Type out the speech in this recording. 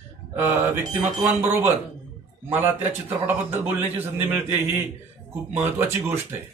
व्यक्तिमत्वांबरोबर मला त्या चित्रपटाबद्दल बोलण्याची संधी मिळते, ही खूप महत्वाची गोष्ट आहे.